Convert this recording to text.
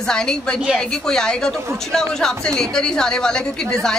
Designing बन जाएगी, कोई आएगा तो कुछ ना कुछ आपसे लेकर ही जाने वाला है, क्योंकि डिजाइन।